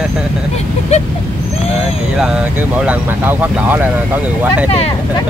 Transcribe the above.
Chỉ là cứ mỗi lần mặc áo khoác đỏ là có người quay.